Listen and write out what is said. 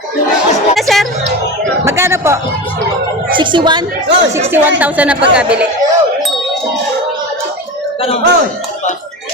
Sir, magkano po? 61? 61,000 na pagkabili.